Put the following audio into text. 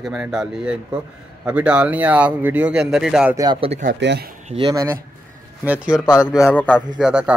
के मैंने डाली है इनको, अभी डालनी है, आप वीडियो के अंदर ही डालते हैं, आपको दिखाते हैं। ये मैंने मेथी और पालक जो है वो काफ़ी ज़्यादा।